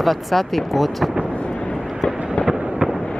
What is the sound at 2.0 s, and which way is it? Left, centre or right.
Fireworks, left.